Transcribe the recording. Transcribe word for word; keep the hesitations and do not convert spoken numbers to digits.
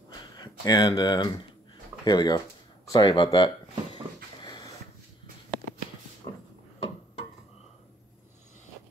And then, here we go. Sorry about that.